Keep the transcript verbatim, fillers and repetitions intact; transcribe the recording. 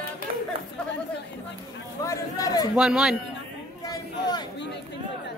It's one one.